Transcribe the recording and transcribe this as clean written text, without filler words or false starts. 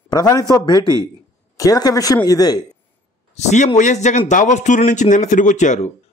ప్రధానితో భేటీ, కీలక విషయం ఇదే. CM YS Jagan Davos tour నుంచి నిన్న తిరిగొచ్చారు.